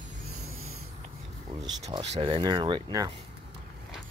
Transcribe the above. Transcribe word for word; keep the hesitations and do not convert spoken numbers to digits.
We'll just toss that in there right now.